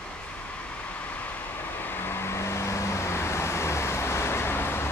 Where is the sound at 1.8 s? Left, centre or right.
Left.